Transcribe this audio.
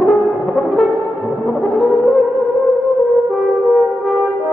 (no speech)